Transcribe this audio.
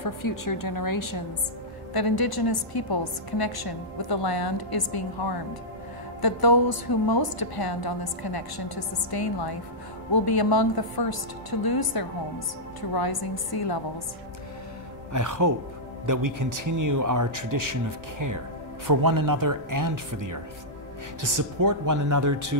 For future generations, that Indigenous peoples' connection with the land is being harmed, that those who most depend on this connection to sustain life will be among the first to lose their homes to rising sea levels. I hope that we continue our tradition of care for one another and for the earth, to support one another to